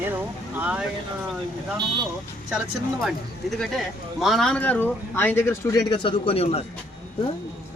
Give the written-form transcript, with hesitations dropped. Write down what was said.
నేను ఆయన విధానంలో చాలా చిన్నవాడిని, ఎందుకంటే మా నాన్నగారు ఆయన దగ్గర స్టూడెంట్గా చదువుకొని ఉన్నారు.